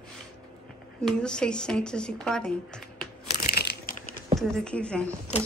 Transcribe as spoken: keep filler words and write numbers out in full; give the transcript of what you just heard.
mil seiscentos e quarenta. Tudo que vem.